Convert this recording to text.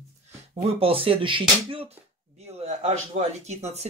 Выпал следующий дебют. Белая h2 летит на c5.